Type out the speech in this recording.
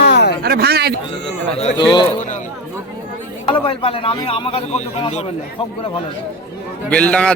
আরে ভাঙাই। তো ভালো পাইল পালেন, আমি আমার কাছে কত কমা পাবেন না, সবগুলো ভালো। বেলডাঙ্গা।